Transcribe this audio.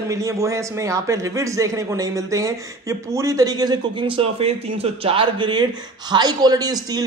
मिली है वो है इसमें यहाँ पे रिवेट्स देखने को नहीं मिलते हैं। ये पूरी तरीके से cooking surface 304 grade high quality steel।